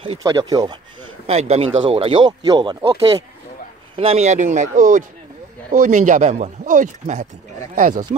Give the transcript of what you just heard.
Itt vagyok, jó van. Megy be mind az óra, jó? Jó van, oké. Nem ijedünk meg, úgy mindjárt benn van. Úgy, mehetünk. Ez az.